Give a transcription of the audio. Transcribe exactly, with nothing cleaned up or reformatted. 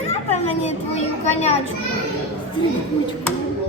Надо мені твою конячку. Стрибучку.